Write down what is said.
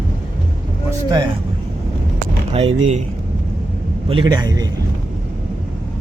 मस्त आहे हायवे, पलीकडे हायवे.